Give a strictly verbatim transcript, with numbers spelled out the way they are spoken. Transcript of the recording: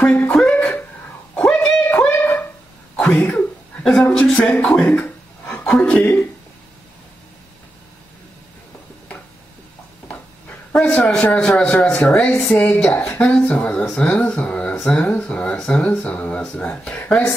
Quick, quick, quickie, quick, quick. Is that what you said? Quick, quickie.